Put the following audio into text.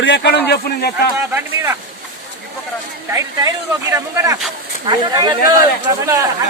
ఎక్కడ ఉంది చెప్పు, నేను చెప్తా. బండి మీద టైర్ టైర్ గీడ ముంగట.